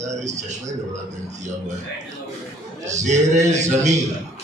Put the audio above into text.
इस चश्मे ने बड़ा तंग किया हुआ है। ज़ेर ज़मीन।